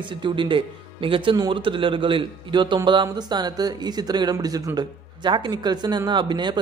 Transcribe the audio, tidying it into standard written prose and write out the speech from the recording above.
ഇൻസ്റ്റിറ്റ്യൂട്ടിന്റെ മികച്ച 100 ത്രില്ലറുകളിൽ 29ാമത് സ്ഥാനത്ത് ഈ ചിത്രം ഇടം പിടിച്ചിട്ടുണ്ട്. ജാക്ക് നിക്കൽസൺ എന്ന അഭിനയ